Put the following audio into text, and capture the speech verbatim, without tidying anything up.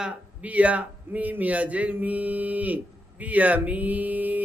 বিয়া, মিম ইয়া জের মি, বিয়া মি।